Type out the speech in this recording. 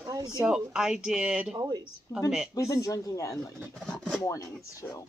So I did always. A mix. We've been drinking it in the mornings too.